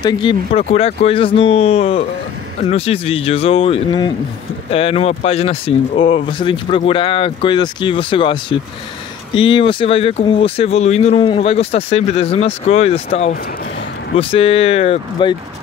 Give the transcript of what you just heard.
Tem que procurar coisas no Xvideos ou numa página assim. Ou você tem que procurar coisas que você goste. E você vai ver como você evoluindo não vai gostar sempre das mesmas coisas, tal. Você vai.